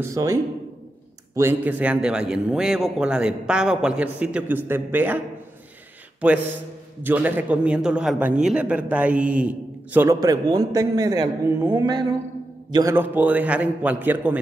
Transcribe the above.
Soy. Pueden que sean de Valle Nuevo, Cola de Pava o cualquier sitio que usted vea. Pues yo les recomiendo los albañiles, ¿verdad? Y solo pregúntenme de algún número. Yo se los puedo dejar en cualquier comentario.